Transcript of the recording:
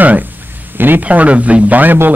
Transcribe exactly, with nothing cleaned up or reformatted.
Right. Any part of the Bible.